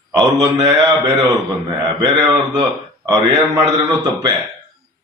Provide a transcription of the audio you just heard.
ಅವ್ರಿಗೊಂದ್ ನ್ಯಾಯ, ಬೇರೆಯವ್ರಿಗೊಂದ್ ನ್ಯಾಯ. ಬೇರೆಯವ್ರದ್ದು ಅವ್ರು ಏನ್ ಮಾಡಿದ್ರೇನು ತಪ್ಪೇ.